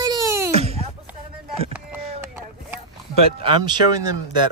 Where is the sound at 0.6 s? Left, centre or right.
Centre.